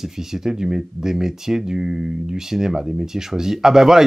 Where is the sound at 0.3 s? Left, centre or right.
Centre.